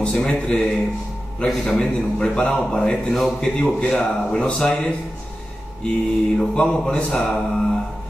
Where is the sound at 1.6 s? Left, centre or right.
Centre.